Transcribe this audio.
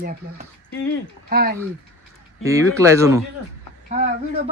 आपल्याला. हा ही. ही विकलाय जणू. हा व्हिडिओ.